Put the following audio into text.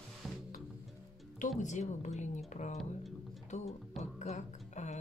То, где вы были неправы, то, как.